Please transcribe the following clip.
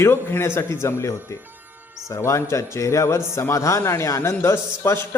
निरोप घेण्यासाठी जमले होते. सर्वांच्या चेहऱ्यावर समाधान आणि आनंद स्पष्ट.